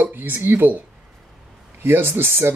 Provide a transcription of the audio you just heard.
He's evil. He has the 7.